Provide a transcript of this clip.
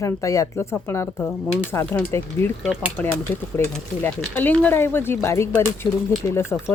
साधारणतः यातलंच आपण अर्ध म्हणून साधारणतः 1-1.5 कप आपण यामध्ये तुकडे घातलेले आहेत. कलिंगडाऐवजी बारीक बारीक चिरून घेतलेलं सफरचंद.